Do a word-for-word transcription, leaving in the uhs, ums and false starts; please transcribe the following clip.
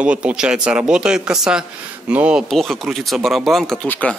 Вот, получается, работает коса, но плохо крутится барабан, катушка.